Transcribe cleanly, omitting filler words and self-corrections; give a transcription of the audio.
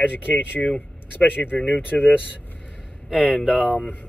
Educate you, especially if you're new to this. And